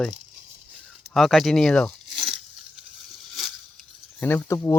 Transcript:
হ্যাঁ, কাটিয়ে নিয়ে যাও। এখানে তো।